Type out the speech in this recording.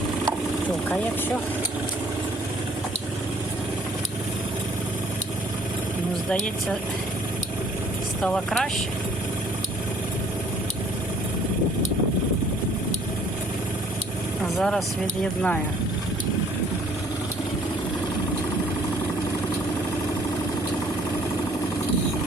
Так, а якщо? Ну, здається, стало краще. Зараз від'єднаю.